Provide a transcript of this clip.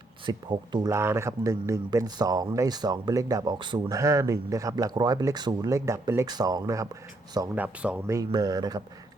16 ตุลานะครับ 1 1 เป็น 2 ได้ 2 เป็นเลขดับออก 0 5 1 นะครับ หลักร้อยเป็นเลข 0 เลขดับเป็นเลข 2 นะครับ 2 ดับ 2 ไม่มานะครับ